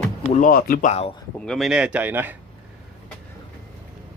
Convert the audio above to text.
มุนรอดหรือเปล่า ผมก็ไม่แน่ใจนะ